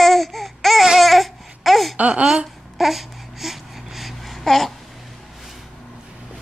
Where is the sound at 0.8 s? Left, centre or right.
Centre.